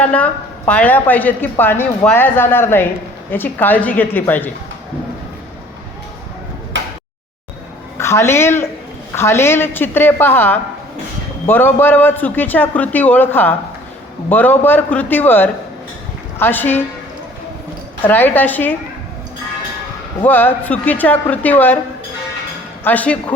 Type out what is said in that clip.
पाळल्या पाहिजेत की पाणी वाया जाणार नाही याची काळजी घेतली पाहिजे. खालील चित्रे पहा, बरोबर व चुकीच्या कृती ओळखा. बरोबर कृतीवर अशी राईट अशी व चुकीच्या कृतीवर अशी.